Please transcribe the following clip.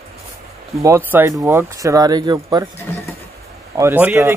बहुत side work शरारे के ऊपर। और ये।